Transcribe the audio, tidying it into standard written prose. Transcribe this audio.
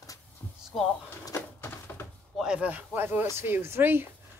Squat, whatever works for you. 3,